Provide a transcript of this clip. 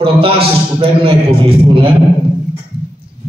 Προτάσεις που πρέπει να υποβληθούν.